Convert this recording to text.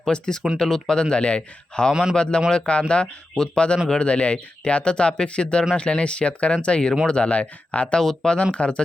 35 quintal उत्पादन झाले आहे. हवामान बदलामुळे कांदा उत्पादन घट झाले आहे. त्यातच अपेक्षित दर नसल्याने शेतकऱ्यांचा हिरमोड झाला आहे. आता उत्पादन खर्चाची.